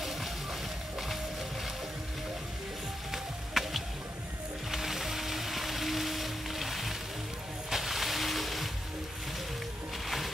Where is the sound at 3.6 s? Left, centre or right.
Centre.